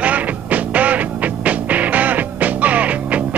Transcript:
(no speech)